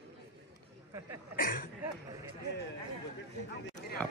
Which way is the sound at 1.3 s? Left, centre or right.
Left.